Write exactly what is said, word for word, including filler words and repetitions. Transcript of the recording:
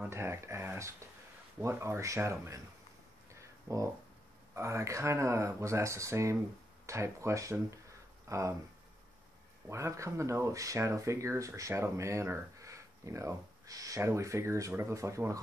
Contact asked, what are shadow men? Well, I kinda was asked the same type question. Um, what I've come to know of shadow figures or shadow man or, you know, shadowy figures or whatever the fuck you wanna call